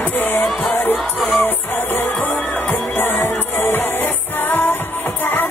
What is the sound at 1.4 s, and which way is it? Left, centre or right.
Music, left.